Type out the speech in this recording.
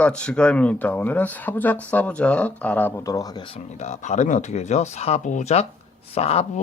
지가입니다. 오늘은 사부작 사부작 알아보도록 하겠습니다. 발음이 어떻게 되죠? 사부작,